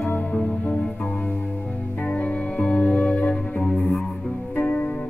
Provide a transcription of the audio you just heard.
(no speech)